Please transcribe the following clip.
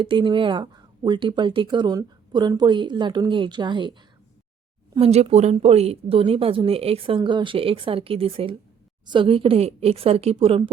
3 वेळा उलटी पलटी करून पुरणपोळी लाटून घ्यायची आहे. म्हणजे पुरणपोळी दोन्ही बाजूने एक संघ अशी एकसारखी दिसेल. सगळीकडे एकसारखी पुरणपोळी.